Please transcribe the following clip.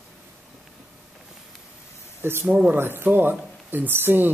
It's more what I thought and seen.